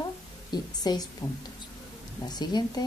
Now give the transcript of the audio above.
y 6 puntos. La siguiente.